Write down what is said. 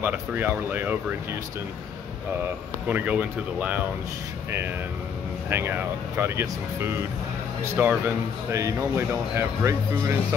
About a 3-hour layover in Houston. Going to go into the lounge and hang out, try to get some food. I'm starving. They normally don't have great food in some